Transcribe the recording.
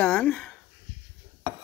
Done.